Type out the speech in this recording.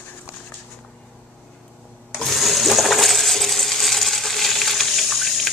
(no speech)